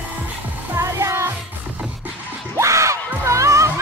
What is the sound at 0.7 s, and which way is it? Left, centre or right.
Music, right.